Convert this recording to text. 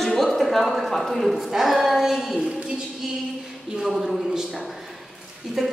Живот такава каквато и любовта, и птички, и много други неща. И така.